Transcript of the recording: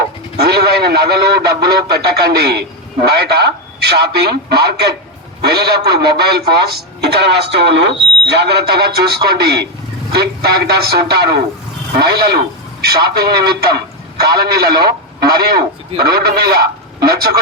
విలువైన నగలు, డబ్బులు పెట్టకండి. బయట షాపింగ్, మార్కెట్ వెళ్ళినప్పుడు మొబైల్ ఫోన్స్, ఇతర వస్తువులు జాగ్రత్తగా చూసుకోండి. పిక్ ప్యాకెటర్స్ ఉంటారు. మహిళలు షాపింగ్ నిమిత్తం కాలనీలలో మరియు రోడ్డు మీద నడుచుకు.